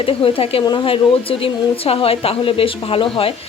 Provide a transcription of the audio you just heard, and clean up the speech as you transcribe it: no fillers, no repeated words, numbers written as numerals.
হয়ে থাকে, মনে হয় রোজ যদি মোছা হয় তাহলে বেশ ভালো হয়।